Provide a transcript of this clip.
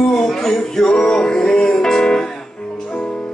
Give your hand.